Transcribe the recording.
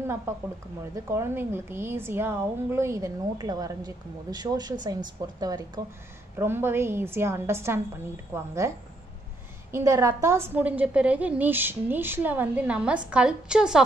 மேப்பாக கொடுக்கும்பொழுது குழந்தைங்களுக்கு ஈஸியாக அவங்களும் இதை நோட்டில் வரைஞ்சிக்கும் போது சோஷியல் சயின்ஸ் பொறுத்த வரைக்கும் ரொம்பவே ஈஸியாக அண்டர்ஸ்டாண்ட் பண்ணியிருக்குவாங்க. இந்த ரத்தாஸ் முடிஞ்ச பிறகு நிஷில் வந்து நம்ம ஸ்கல்ப்சர்ஸ்.